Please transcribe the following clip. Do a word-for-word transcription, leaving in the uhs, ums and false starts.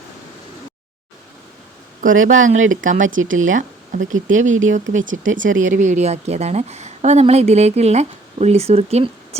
കുറേ ഭാഗങ്ങൾ എടുക്കാൻ പറ്റിയിട്ടില്ല. അപ്പോൾ കിട്ടിയ വീഡിയോ ഒക്കെ വെച്ചിട്ട് ചെറിയൊരു വീഡിയോ ആക്കിയതാണ്. അപ്പോൾ നമ്മൾ ഇതിലേക്കുള്ള ഉള്ളിസുറുക്കിയും.